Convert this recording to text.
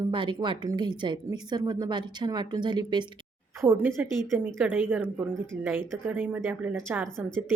बारीक वाटून घ्यायचं आहे. मिक्सरमधनं बारीक छान वाटून झाली पेस्ट. फोडणीसाठी इथे मी कढई गरम करून घेतलेली आहे. तर कढईमध्ये आपल्याला 4 चमचे तेल.